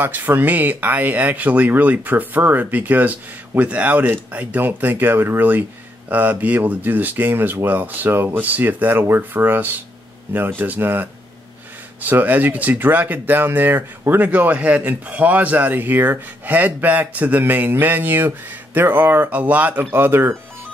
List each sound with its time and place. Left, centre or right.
0.0 s speech: right
19.9 s speech: right